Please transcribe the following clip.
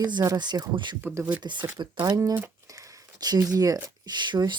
І зараз я хочу подивитися питання, чи є щось.